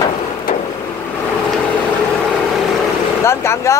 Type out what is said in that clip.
Lên cần vô.